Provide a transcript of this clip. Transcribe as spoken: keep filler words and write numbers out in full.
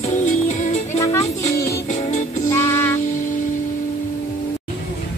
Terima kasih. Dah.